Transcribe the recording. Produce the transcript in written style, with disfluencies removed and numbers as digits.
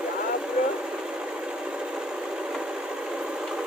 Apro.